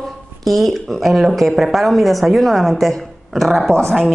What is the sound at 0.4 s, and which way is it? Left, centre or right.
A woman's voice, centre.